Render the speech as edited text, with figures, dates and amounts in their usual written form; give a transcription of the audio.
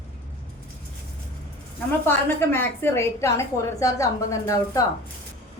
നമ്മൾ പറയുന്നൊക്കെ maxi rate ആണ്. കൊറിയർ ചാർജ് 50 ഉണ്ടാവും കേട്ടോ.